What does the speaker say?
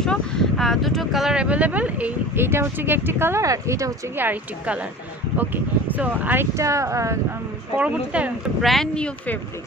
দুটো colour available. এইটা হচ্ছে কি একটি কালার আর এইটা হচ্ছে কি আরেকটি colour. Okay, so আরেকটা পরবর্তীতে brand new fabrics.